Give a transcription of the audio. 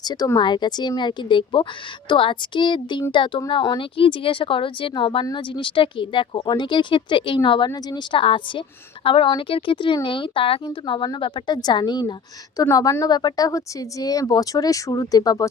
তো মায়ের কাছেই আমি আর কি দেখবো। তো আজকের দিনটা তোমরা অনেকেই জিজ্ঞাসা করো যে নবান্ন জিনিসটা কী। দেখো, অনেকের ক্ষেত্রে এই নবান্ন জিনিসটা আছে, আবার অনেকের ক্ষেত্রে নেই, তারা কিন্তু নবান্ন ব্যাপারটা জানেই না। তো নবান্ন ব্যাপারটা হচ্ছে যে বছরের শুরুতে বা।